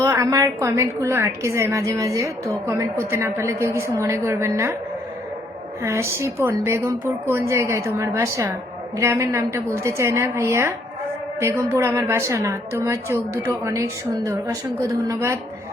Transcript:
আমার কমেন্টগুলো আটকে যায় মাঝে মাঝে, তো কমেন্ট করতে না পারলে কেউ কিছু মনে করবেন না। শিপন, বেগমপুর কোন জায়গায় তোমার বাসা? গ্রামের নামটা বলতে চাই না ভাইয়া, বেগমপুর আমার বাসা না। তোমার চোখ দুটো অনেক সুন্দর, অসংখ্য ধন্যবাদ।